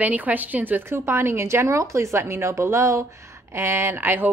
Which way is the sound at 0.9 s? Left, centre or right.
Right.